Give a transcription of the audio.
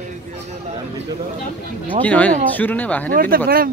किन होइन, सुरु नै भएको छैन, दिनुपर्छ।